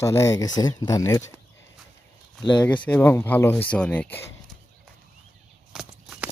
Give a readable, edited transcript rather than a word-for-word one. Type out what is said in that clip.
লেগে গেছে, ধানের লেগে গেছে এবং ভালো হয়েছে অনেক।